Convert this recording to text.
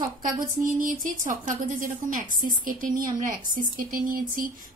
ছক কাগজ নিয়ে নিয়েছি। ছক কাগজে যেরকম অ্যাক্সিস কেটে নিয়ে আমরা অ্যাক্সিস কেটে নিয়েছি।